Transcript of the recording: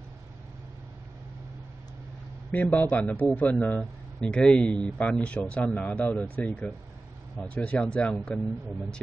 面包板的部分呢，你可以把你手上拿到的这个，就像这样跟我们。